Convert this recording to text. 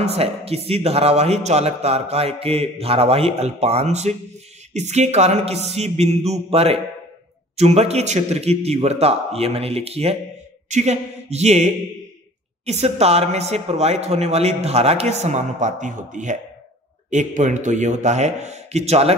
है किसी धारावाही चालक तार का एक धारावाही अल्पांश, इसके कारण किसी बिंदु पर चुंबकीय क्षेत्र की तीव्रता, ये मैंने लिखी है, ठीक है, ये इस तार में से प्रवाहित होने वाली धारा के समानुपाती होती है। एक पॉइंट तो ये होता है कि चालक